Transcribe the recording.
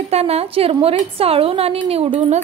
घेताना चिरमुरे चाळून आणि निवडूनच.